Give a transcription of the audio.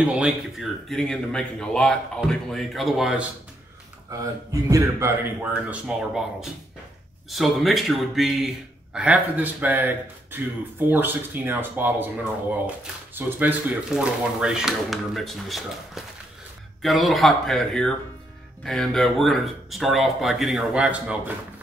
Leave a link if you're getting into making a lot. I'll leave a link. Otherwise, you can get it about anywhere in the smaller bottles. So the mixture would be a half of this bag to 4 16-ounce bottles of mineral oil. So it's basically a 4-to-1 ratio when you're mixing this stuff. Got a little hot pad here, and we're going to start off by getting our wax melted.